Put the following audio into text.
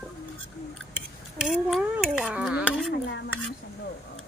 Yung halaman mo sa loob.